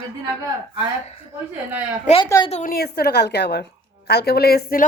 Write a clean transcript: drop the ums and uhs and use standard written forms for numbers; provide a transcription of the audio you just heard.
এই তো উনি এসেছিল কালকে, আবার কালকে বলে এসেছিল।